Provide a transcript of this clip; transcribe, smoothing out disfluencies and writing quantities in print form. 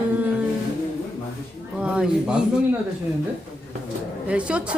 와, 10,000명이나 되시는데? 네, 쇼츠.